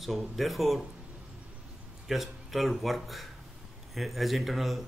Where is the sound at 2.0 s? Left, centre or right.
Centre.